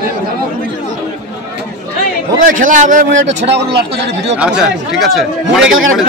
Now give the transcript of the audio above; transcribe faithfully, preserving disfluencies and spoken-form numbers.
হবে খেলা হবে, মুই একটা ছোট করে লাট করে ভিডিও। আচ্ছা ঠিক আছে।